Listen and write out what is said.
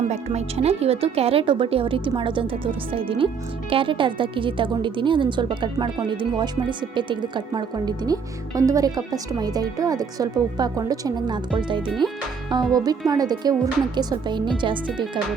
Back to my channel. ಇವತ್ತು carrot ಒಬ್ಬಟ್ಟು ಯಾವ ರೀತಿ ಮಾಡೋದು ಅಂತ ತೋರಿಸ್ತಾ ಇದ್ದೀನಿ. ಕ್ಯಾರೆಟ್ ಅರ್ಧ ಕೆಜಿ ತಗೊಂಡಿದ್ದೀನಿ. ಅದನ್ನು ಸ್ವಲ್ಪ ಕಟ್ ಮಾಡ್ಕೊಂಡಿದ್ದೀನಿ. ವಾಶ್ ಮಾಡಿ ಸಿಪ್ಪೆ ತೆಗೆದು ಕಟ್ ಮಾಡ್ಕೊಂಡಿದ್ದೀನಿ. 1.5 ಕಪ್ಪಷ್ಟು ಮೈದಾ ಹಿಟ್ಟು, ಅದಕ್ಕೆ ಸ್ವಲ್ಪ ಉಪ್ಪು ಹಾಕ್ಕೊಂಡು ಚೆನ್ನಾಗಿ ನಾದ್ಕೊಳ್ತಾ ಇದ್ದೀನಿ. ಒಬ್ಬಿಟ್ಟು ಮಾಡೋದಕ್ಕೆ ಹೂರ್ಣಕ್ಕೆ ಸ್ವಲ್ಪ ಎಣ್ಣೆ ಜಾಸ್ತಿ ಬೇಕಾಗುತ್ತೆ.